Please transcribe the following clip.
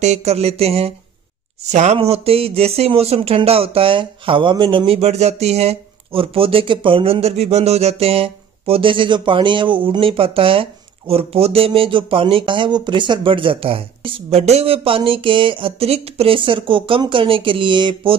Take कर लेते हैं। शाम होते ही जैसे ही मौसम ठंडा होता है, हवा में नमी बढ़ जाती है और पौधे के पर्णरंध्र भी बंद हो जाते हैं। पौधे से जो पानी है वो उड़ नहीं पाता है और पौधे में जो पानी का है वो प्रेशर बढ़ जाता है। इस बढ़े हुए पानी के अतिरिक्त प्रेशर को कम करने के लिए।